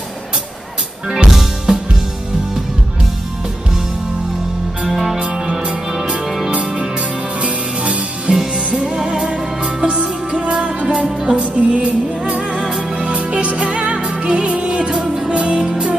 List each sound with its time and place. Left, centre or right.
1.1 s music: centre
4.8 s music: centre
7.4 s music: right
8.3 s music: right
9.8 s music: right
12.5 s music: right
13.0 s music: right